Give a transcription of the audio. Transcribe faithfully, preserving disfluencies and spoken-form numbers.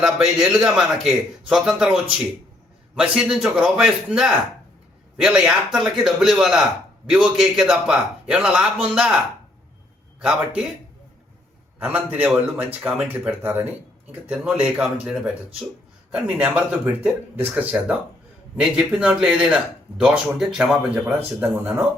డెబ్బై ఐదేళ్ళుగా మనకి స్వతంత్రం వచ్చి మసీద్ నుంచి ఒక రూపాయి వస్తుందా? వీళ్ళ యాత్రలకి డబ్బులు ఇవ్వాలా బీఓకేకే తప్ప ఏమన్నా లాభం ఉందా? కాబట్టి అన్నం తినేవాళ్ళు మంచి కామెంట్లు పెడతారని, ఇంకా తిన్నోళ్ళు ఏ కామెంట్లైనా పెట్టచ్చు, కానీ మీ నెంబర్తో పెడితే డిస్కస్ చేద్దాం. నేను చెప్పిన దాంట్లో ఏదైనా దోషం ఉంటే క్షమాపణ చెప్పడానికి సిద్ధంగా ఉన్నాను.